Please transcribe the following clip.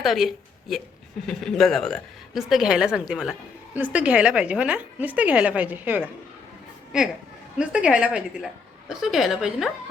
हातावर ये ये. बघा बघा, नुसतं घ्यायला सांगते मला. नुसतं घ्यायला पाहिजे, हो ना? नुसतं घ्यायला पाहिजे. हे बघा, हे बघा, नुसतं घ्यायला पाहिजे तिला. असं घ्यायला पाहिजे ना.